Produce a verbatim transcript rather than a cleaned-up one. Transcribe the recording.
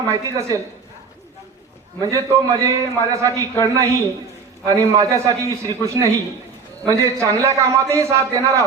माहितीच असेल. म्हणजे तो म्हणजे माझ्यासाठी कर्णही आणि माझ्यासाठी श्रीकृष्णही, म्हणजे चांगल्या कामातही साथ देणारा.